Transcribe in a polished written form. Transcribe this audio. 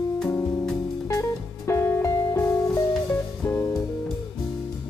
(no speech)